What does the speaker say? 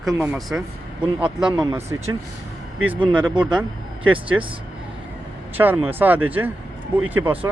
Takılmaması, bunun atlanmaması için biz bunları buradan keseceğiz. Çarmıhı sadece bu iki